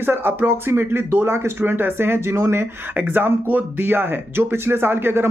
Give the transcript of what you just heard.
Sir approximately 2 lakh student ऐसे हैं जिन्होंने एग्जाम को दिया है, जो पिछले साल के अगर हम